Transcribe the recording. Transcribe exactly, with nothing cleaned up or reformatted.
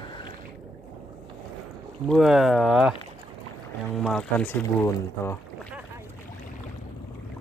Wah, yang makan si buntel.